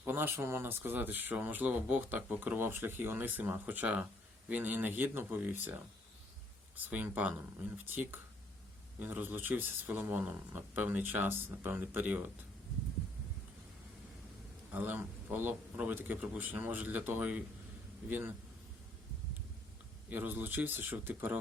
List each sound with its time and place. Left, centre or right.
0.0 s speech: right
14.7 s speech: right
20.1 s speech: right